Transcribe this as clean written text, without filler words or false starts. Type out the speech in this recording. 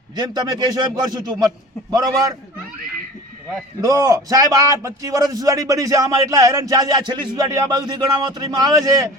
જેમ તમે કહેશો એમ કરશું છું મત, બરોબર? નો સાહેબ, આ 25 વર્ષ સોસાયટી બની છે, આમાં એટલા હેરાન છે. આજે આ છેલ્લી સોસાયટી આ બાજુથી ગણાવતરીમાં આવે છે.